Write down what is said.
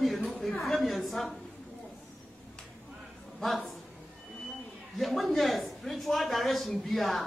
2, mfie 3, but yɛ monyɛ spiritual direction biara.